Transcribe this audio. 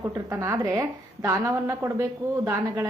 ಕೊಟ್ಟಿರ್ತಾನೆ. ಆದ್ರೆ ದಾನವನ್ನ ಕೊಡಬೇಕು, ದಾನಗಳ.